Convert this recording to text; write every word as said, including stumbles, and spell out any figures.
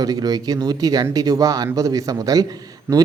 ഒരു കിലോയ്ക്ക് നൂറ്റി രണ്ട് രൂപ അൻപത് പൈസ മുതൽ.